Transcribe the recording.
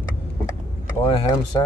Buy a ham sandwich.